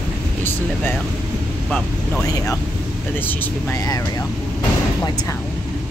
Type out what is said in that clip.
I used to live here. Well, not here, but this used to be my area, my town.